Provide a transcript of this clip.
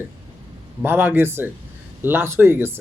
বাবা গেছে, লাশ হয়ে গেছে।